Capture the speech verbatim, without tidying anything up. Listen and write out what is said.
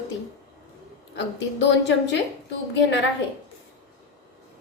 अगदी दोन चमचे तूप घेणार आहे.